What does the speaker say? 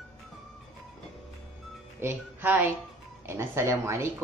Hi and Assalamualaikum.